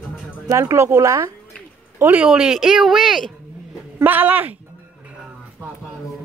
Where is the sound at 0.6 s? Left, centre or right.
Right.